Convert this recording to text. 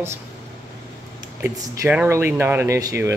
It's generally not an issue.